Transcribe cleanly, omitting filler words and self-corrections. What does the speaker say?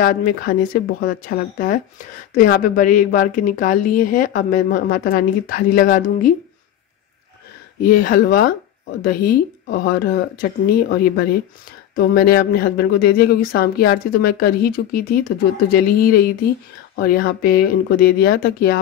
में खाने से बहुत अच्छा लगता है। तो यहाँ पे बड़े एक बार के निकाल लिए हैं। अब मैं माता रानी की थाली लगा दूँगी। ये हलवा, दही और चटनी और ये बड़े तो मैंने अपने हस्बैंड को दे दिया, क्योंकि शाम की आरती तो मैं कर ही चुकी थी, तो जोत तो जली ही रही थी। और यहाँ पे इनको दे दिया ताकि आप।